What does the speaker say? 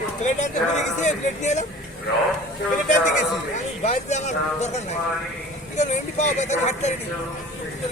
Plate আনতে ভুলে গেছি, প্লেট নিয়ে এলাম, প্লেট আনতে গেছি আমি বাইরে, আমার দরকার নাই, ঠিক আছে, এমনি পাওয়া ব্যথা, হাঁটতে পারিনি।